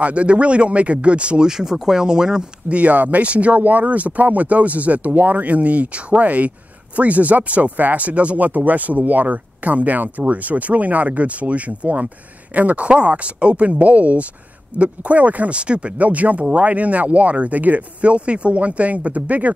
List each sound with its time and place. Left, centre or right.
0.0 s speech: right
1.5 s speech: centre
2.7 s speech: right